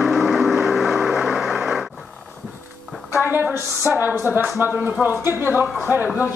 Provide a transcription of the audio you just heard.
I never said I was the best mother in the world. Give me a little credit, will